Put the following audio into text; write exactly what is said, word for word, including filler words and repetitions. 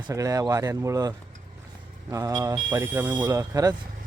सगळ्या वाऱ्यांमुळं, अं, परिक्रमेमुळं खरंच.